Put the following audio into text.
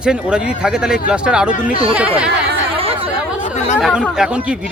ওরা যদি থাকে তাহলে এই ক্লাসটার আরও দুর্নীতি হতে পারে। এখন কি?